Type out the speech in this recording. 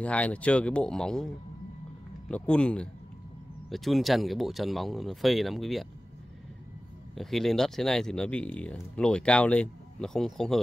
Thứ hai là trơ cái bộ móng nó cun, nó chun trần cái bộ trần móng, nó phê lắm quý vị ạ. Khi lên đất thế này thì nó bị nổi cao lên, nó không hở.